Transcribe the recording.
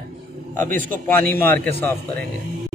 अब इसको पानी मार के साफ़ करेंगे।